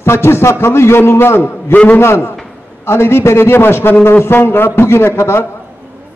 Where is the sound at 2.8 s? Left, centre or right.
Left.